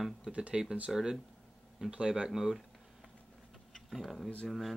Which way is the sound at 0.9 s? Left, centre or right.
Centre.